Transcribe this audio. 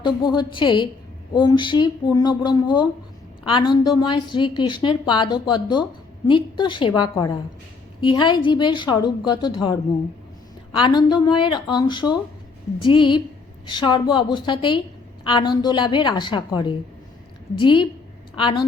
কর্তব্য হচ্ছে অংশী পূর্ণব্রহ্ম আনন্দময় শ্রীকৃষ্ণের পাদপদ্ম নিত্য সেবা করা। ইহাই জীবের স্বরূপগত ধর্ম। আনন্দময়ের অংশ জীব সর্ব অবস্থাতেই আনন্দ লাভের আশা করে। জীব আনন্দ।